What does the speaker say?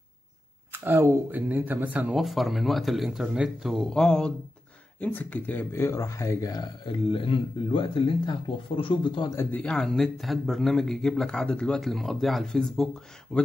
أو ان انت مثلا وفر من وقت الإنترنت واقعد امسك كتاب، اقرا حاجة. الوقت اللي انت هتوفره، شوف بتقعد قد إيه على النت، هات برنامج يجيب لك عدد الوقت اللي مقضية على الفيسبوك.